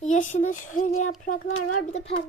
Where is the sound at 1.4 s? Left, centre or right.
Left.